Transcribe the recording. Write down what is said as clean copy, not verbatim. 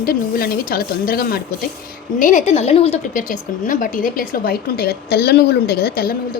నువ్వులు అనేవి చాలా తొందరగా మాడిపోతాయి. నేనైతే నల్ల నువ్వులతో ప్రిపేర్ చేసుకుంటున్నా. బట్ ఇదే ప్లేస్లో వైట్ ఉంటాయి కదా, తెల్ల నువ్వులు ఉంటాయి కదా, తెల్ల నువ్వులతో.